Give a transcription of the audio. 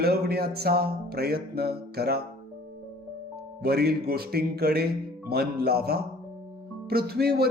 मिळवण्याचा प्रयत्न करा. वरील गोष्टींकडे मन लावा. पृथ्वीवर.